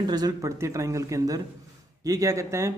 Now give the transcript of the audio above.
Result पढ़ते हैं triangle के अंदर। ये क्या कहते हैं?